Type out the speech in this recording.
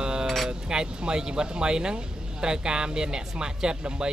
ថ្ងៃថ្មីជីវិតថ្មីហ្នឹងត្រូវការមានអ្នកស្ម័គ្រចិត្តដើម្បី។